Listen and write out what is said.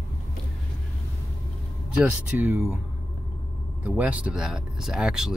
Just to the west of that is actually